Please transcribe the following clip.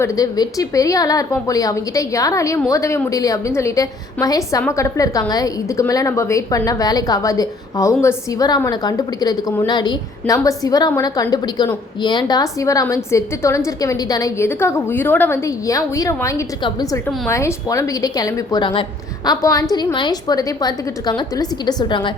வருது. வெற்றி பெரிய ஆளாக இருப்போம் போலயே, அவங்ககிட்ட யாராலையும் மோதவே முடியலையே அப்படின்னு சொல்லிட்டு மகேஷ் செம்ம கடுப்பில் இருக்காங்க. இதுக்கு மேலே நம்ம வெயிட் பண்ணால் வேலைக்கு ஆகாது. அவங்க சிவராமனை கண்டுபிடிக்கிறதுக்கு முன்னாடி நம்ம சிவராமனை கண்டுபிடிக்கணும். ஏன்டா சிவராமன் செத்து தொலைஞ்சிருக்க வேண்டியதானே, எதுக்காக உயிரோட வந்து ஏன் உயிரை வாங்கிட்டு இருக்க அப்படின்னு சொல்லிட்டு மகேஷ் புலம்பிக்கிட்டே கிளம்பி போகிறாங்க. அப்போ அஞ்சலி மகேஷ் போகிறதே பார்த்துக்கிட்டு இருக்காங்க. துளசி கிட்ட சொல்கிறாங்க.